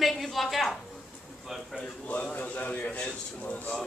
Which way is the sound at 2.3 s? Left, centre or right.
Left.